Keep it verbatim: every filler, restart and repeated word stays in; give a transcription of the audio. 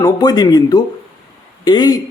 নব্বই দিন কিন্তু এই।